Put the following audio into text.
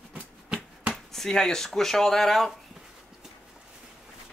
See how you squish all that out?